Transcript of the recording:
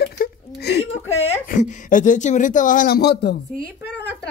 Vivo que es. Este chimirrito baja en la moto. Sí, pero no.